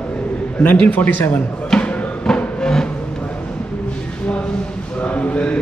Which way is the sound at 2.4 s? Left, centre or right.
Centre.